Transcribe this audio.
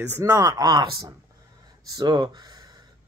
It's not awesome. So,